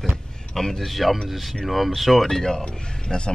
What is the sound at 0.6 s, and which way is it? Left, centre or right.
Speech, centre.